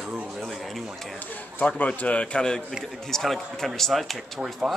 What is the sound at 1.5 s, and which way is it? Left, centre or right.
A man's voice, left.